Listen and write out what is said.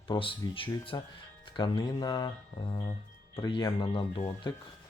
Просвічується. Тканина приємна на дотик.